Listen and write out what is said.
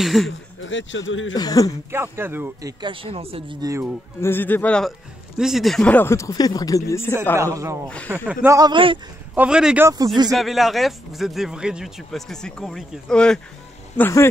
Raid Shadow Legends. Une carte cadeau est cachée dans cette vidéo. N'hésitez pas à la retrouver pour gagner cet argent. Non, en vrai les gars, faut que si vous avez la ref, vous êtes des vrais de YouTube parce que c'est compliqué ça. Ouais. Non mais.